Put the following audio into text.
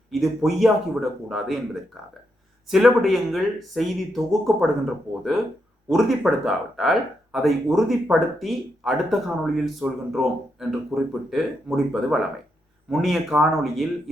இது பொய்யாகிவிடக்கூடாது என்பதற்காக. சில விடயங்கள் செய்தி தொகுக்கப்படுகின்ற போது உறுதிப்படுத்தாவிட்டால் அதை உறுதிப்படுத்தி அடுத்த காணொளியில் சொல்கின்றோம் என்று குறிப்பிட்டு முடிப்பது வழமை. முன்னைய காணொளியில்.